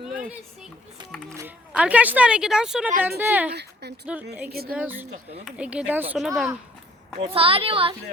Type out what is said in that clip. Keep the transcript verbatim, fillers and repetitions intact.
Arkadaşlar, Ege'den sonra bende. Dur, Ege'den Ege'den sonra ben. Sare var.